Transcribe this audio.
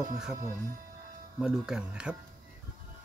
นะครับผม มาดูกันนะครับ